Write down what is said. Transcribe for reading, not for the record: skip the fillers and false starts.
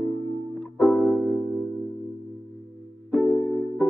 (no speech)